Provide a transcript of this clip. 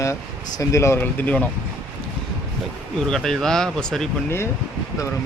செந்தில் அவர்கள், திண்டிவனம். இவர் கட்டையை தான் இப்போ சரி பண்ணி இந்த ஒரு.